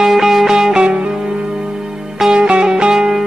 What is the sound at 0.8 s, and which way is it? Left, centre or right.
Music, right.